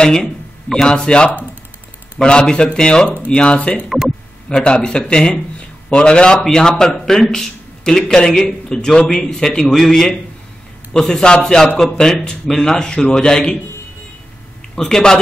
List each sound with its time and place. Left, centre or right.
0.0 s speech: centre
2.2 s speech: centre
2.5 s speech: centre
14.8 s speech: centre